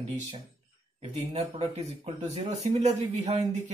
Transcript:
Condition. If the inner product is equal to 0, similarly we have in the